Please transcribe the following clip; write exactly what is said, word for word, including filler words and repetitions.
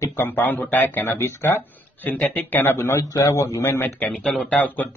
Compound होता है cannabis का। सिंथेटिक कैनाबिनॉइड जो है वो human made chemical होता है, उसको।